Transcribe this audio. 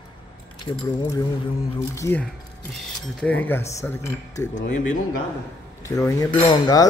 Quebrou, vamos ver, vamos ver, vamos ver o Gui. Ixi, até arregaçado aqui no teto. Coroinha bem alongada. Coroinha bem alongada.